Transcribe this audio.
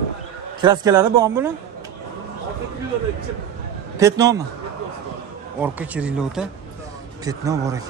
Kraskalari bormi buni? Пятно mi? Orqa крыло da пятно bor ekan.